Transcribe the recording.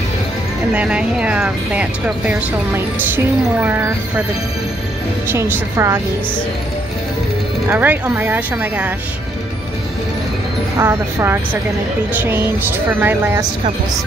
And then I have that to go up there, so only two more for the change the froggies. All right, oh my gosh, oh my gosh. All the frogs are going to be changed for my last couple.